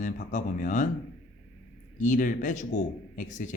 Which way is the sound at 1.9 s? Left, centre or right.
Left.